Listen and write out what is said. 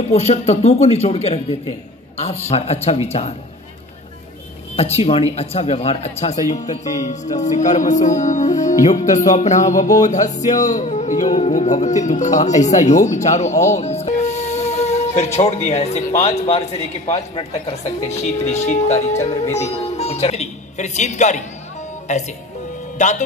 पोषक तत्वों को निचोड़ के रख देते हैं। आप अच्छा विचार, अच्छी वाणी, अच्छा व्यवहार, अच्छा संयुक्त चेष्टस्य कर्मसु युक्त स्वप्नावबोधस्य योगो भवति दुःखा। ऐसा योग चारों ओर। फिर छोड़ दिया। ऐसे 5 बार से लेके 5 मिनट तक कर सकते हैं। शीतली, शीतकारी, चंद्रभेदी, उच्चरी, फिर शीतकारी, ऐसे दांतों।